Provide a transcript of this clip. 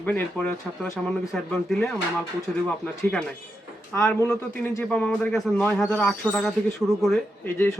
এরপরে হচ্ছে আপনারা সামান্য কিছু অ্যাডভান্স দিলে আমরা মাল পৌঁছে দেবো আপনার ঠিকানায়। আর মূলত 3 ইঞ্চি পাম্প আমাদের কাছে 9800 টাকা থেকে শুরু করে এই যে।